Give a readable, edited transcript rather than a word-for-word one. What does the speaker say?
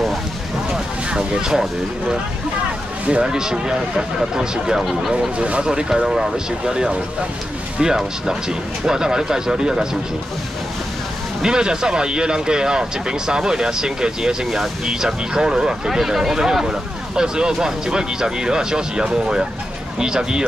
人家错者，你若爱去收惊，共讨收惊费，我讲这，啊，所以你家人若欲收惊，你也用纳钱，我会当共你介绍，你爱共收钱。你欲食沙白鱼的人客吼，一瓶3尾尔，先价钱的先赢22块落啊，加加落，我欲歇睏啦，22块，一尾22落啊，小时也无货啊，22。